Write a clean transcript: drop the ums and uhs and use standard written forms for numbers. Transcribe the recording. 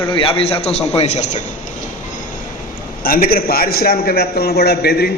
50% సుంకం వేసేస్తాడు. అందుకని పారిశ్రామికవేత్తలను కూడా బెదిరించి.